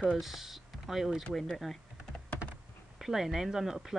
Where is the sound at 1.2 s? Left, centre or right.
Centre.